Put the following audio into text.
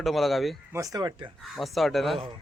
तुम्हाला गावी? मस्त वाटतं. मस्त वाटतं ना? हो.